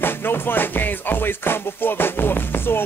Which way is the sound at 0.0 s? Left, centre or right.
Left.